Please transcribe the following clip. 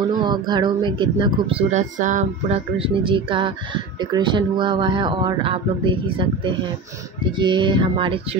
दोनों घरों में कितना खूबसूरत सा पूरा कृष्ण जी का डेकोरेशन हुआ हुआ है और आप लोग देख ही सकते हैं। ये हमारे।